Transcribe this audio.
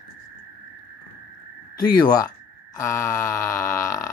次は、